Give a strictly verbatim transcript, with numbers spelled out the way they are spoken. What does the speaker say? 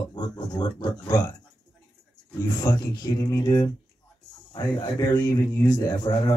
Are you fucking kidding me, dude? I, I barely even use the F word. I don't.